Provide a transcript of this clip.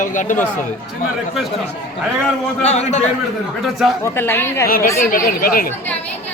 అడ్డం వస్తుంది. చిన్న రిక్వెస్ట్, అయ్యగారు పోతున్నారు, పేరు పెడతారు, పెట్టచ్చా? ఒక లైన్. పెట్టండి, పెట్టండి, పెట్టండి.